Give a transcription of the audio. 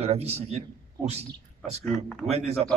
De la vie civile aussi, parce que loin des apparences.